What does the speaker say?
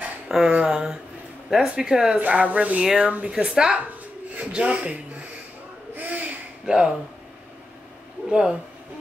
That's because I really am. Because stop jumping. Go. Go.